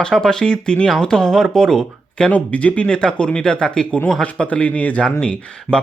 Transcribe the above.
পাশাপাশি তিনি আহত হওয়ার পরও কেন বিজেপি নেতা কর্মীরা তাকে কোনো হাসপাতালে নিয়ে যাননি বা